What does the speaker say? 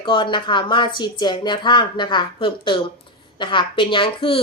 ก่อนนะคะ มาชี้แจงแนวทางนะคะ เพิ่มเติมนะคะ เป็นหยังคือ